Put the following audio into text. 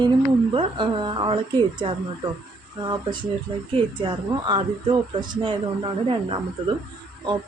അതിന് മുമ്പ് അവളെ കയറ്റായിരുന്നു കേട്ടോ. ഓപ്പറേഷൻ തിയേറ്ററിലേക്ക് കയറ്റിയായിരുന്നു. ആദ്യത്തെ ഓപ്പറേഷൻ ആയതുകൊണ്ടാണ് രണ്ടാമത്തതും.